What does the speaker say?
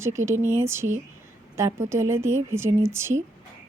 কেটে নিয়েছি, তারপর তেলে দিয়ে ভেজে নিচ্ছি।